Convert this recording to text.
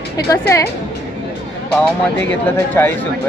हे कसं आहे? पावामध्ये घेतलं तर 40 रुपये.